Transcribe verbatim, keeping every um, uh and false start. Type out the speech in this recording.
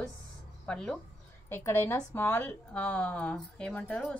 పళ్ళు ఎక్కడైనా స్మాల్ ఏమంటారు.